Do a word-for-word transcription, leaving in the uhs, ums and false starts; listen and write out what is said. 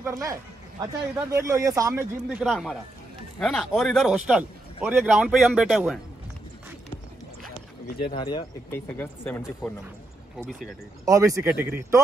कर ले। अच्छा इधर देख लो, ये सामने जिम दिख रहा है हमारा, है ना, और इधर हॉस्टल, और ये ग्राउंड पे ही हम बैठे हुए हैं। विजय धारिया, इक्कीस अगस्त, seventy four number, O B C category. O B C category. तो।